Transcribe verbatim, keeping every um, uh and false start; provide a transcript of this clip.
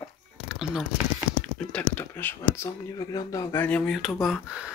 No i tak to, proszę bardzo, u mnie wygląda. Ogarniam YouTube'a.